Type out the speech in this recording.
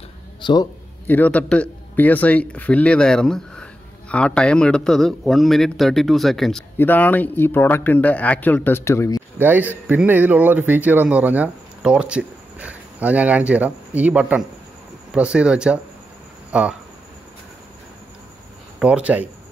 So 28 PSI fill ചെയ്തായിരുന്നു. ആ time എടുത്തത് 1 minute 32 seconds. ഇതാണ് ഈ പ്രോഡക്റ്റിന്റെ actual test review guys. പിന്നെ ഇതിലുള്ളൊരു ഫീച്ചർ എന്ന് പറഞ്ഞാൽ ടോർച്ച്. അത് ഞാൻ കാണിച്ചു തരാം. ഈ ബട്ടൺ പ്രസ് ചെയ്ത് വെച്ചാൽ ടോർച്ചായി.